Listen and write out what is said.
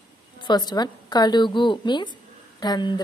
First one, కలుగు means రంధ్రం.